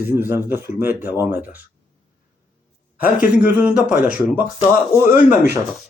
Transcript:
Sizin üzerinizde sürmeye devam eder. Herkesin gözünün önünde paylaşıyorum. Bak, daha o ölmemiş adam.